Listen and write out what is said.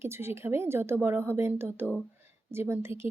কিছু শেখাবে। যত বড় হবেন তত জীবন থেকে।